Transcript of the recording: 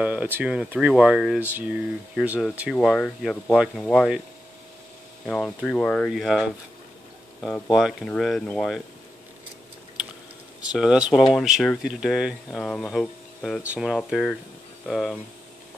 A 2 and a 3 wire is here's a 2 wire, you have a black and white, and on a 3 wire you have black and red and white. So that's what I wanted to share with you today. I hope that someone out there